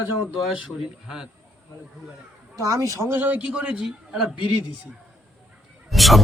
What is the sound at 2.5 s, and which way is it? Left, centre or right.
Speech, right.